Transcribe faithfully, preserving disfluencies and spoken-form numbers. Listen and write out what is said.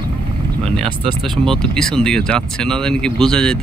মানে আস্তে আস্তে সম্ভবত পিছন দিকে যাচ্ছে, না জানি কি বোঝা যাইতে।